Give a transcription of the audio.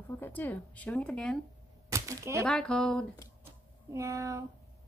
Forgot to showing it again. Okay. The barcode. Now.